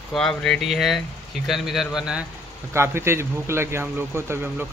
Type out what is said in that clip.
कबाब ready है, chicken भी इधर बना है। काफ़ी तेज़ भूख लगी हम लोग को, तभी हम लोग।